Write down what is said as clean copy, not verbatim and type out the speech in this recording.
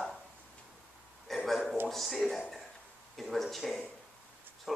It won't stay like that. It will change. So.